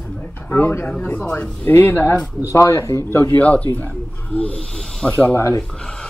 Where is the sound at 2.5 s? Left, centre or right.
Left.